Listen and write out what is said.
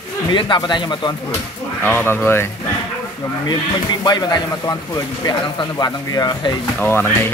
មានតែប៉ុន្តែខ្ញុំអត់ទាន់ធ្វើ អូតធ្វើ ខ្ញុំមានធ្មេញ2 3ប៉ុន្តែខ្ញុំអត់ទាន់ធ្វើខ្ញុំពាក់អាហ្នឹងសិនព្រោះអាហ្នឹងវាហេង អូអាហ្នឹងហេង។